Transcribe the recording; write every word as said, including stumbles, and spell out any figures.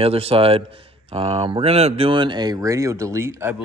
The other side, um, we're gonna end up doing a radio delete, I believe.